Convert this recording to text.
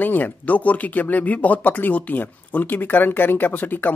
नहीं है, दो कोर की केबलें भी बहुत पतली होती हैं, उनकी भी current carrying capacity कम।